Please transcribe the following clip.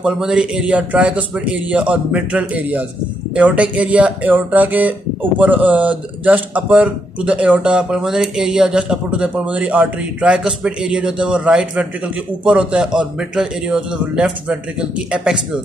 Pulmonary area, tricuspid area और mitral areas. Aortic area aorta के ऊपर, just upper to the aorta, pulmonary area just upper to the pulmonary artery, tricuspid area जो होता है वो right ventricle के ऊपर होता है और मिट्रल एरिया होता है वो लेफ्ट वेंट्रिकल की एपेक्स पे होता है।